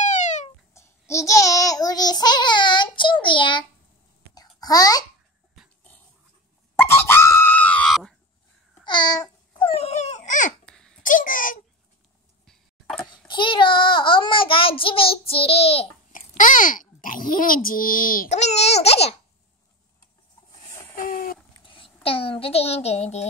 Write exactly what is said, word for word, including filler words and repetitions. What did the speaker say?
이게 우리 새로운 친구야. 헛. 아, 음, 아, 친구. 주로 엄마가 집에 있지. 응, 당연하지. 그러면은 가자. 음, 뚱뚱뚱뚱.